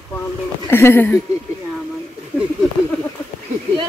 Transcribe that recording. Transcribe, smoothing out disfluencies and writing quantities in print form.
Quando nyaman.